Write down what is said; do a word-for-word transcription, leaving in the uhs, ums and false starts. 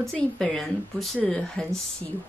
我自己本人不是很喜